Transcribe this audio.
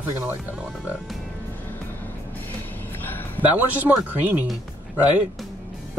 Definitely gonna like the other one a bit. That one's just more creamy, right?